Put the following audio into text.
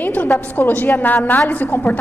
Dentro da psicologia, na análise comportamental,